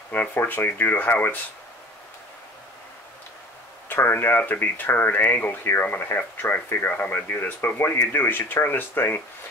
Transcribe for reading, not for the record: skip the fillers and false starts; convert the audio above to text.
And unfortunately, due to how it's turned out to be turned angled here, I'm going to have to try and figure out how I'm going to do this. But what you do is you turn this thing.